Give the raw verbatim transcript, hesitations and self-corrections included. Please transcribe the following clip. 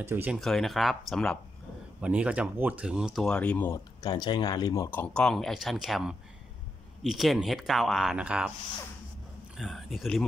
จุยเช่นเคยนะครับสำหรับ วันนี้ก็จะมาพูดถึงตัวรีโมทการใช้งานรีโมทของกล้อง Action Cam Eken เอช เก้า อาร์ นะครับ นี่คือรีโม